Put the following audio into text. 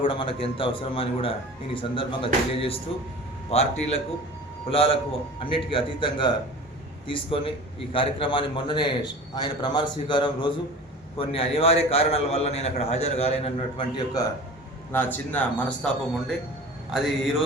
కూడా మనకు ఎంత అవసరమని కూడా నేను ఈ సందర్భంగా తెలియజేస్తూ, పార్టీలకు కులాలకు అన్నిటికీ అతీతంగా తీసుకొని ఈ కార్యక్రమాన్ని మొన్ననే ఆయన ప్రమాణ స్వీకారం రోజు కొన్ని అనివార్య కారణాల వల్ల నేను అక్కడ హాజరు కాలేనన్నటువంటి యొక్క నా చిన్న మనస్తాపం ఉండే అది ఈరోజు.